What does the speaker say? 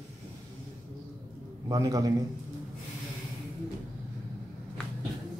बाहर निकालेंगे।